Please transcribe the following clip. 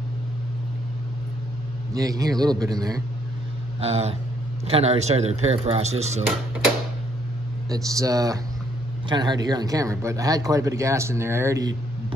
Yeah, you can hear a little bit in there. Kind of already started the repair process, so it's kind of hard to hear on the camera, but I had quite a bit of gas in there. I already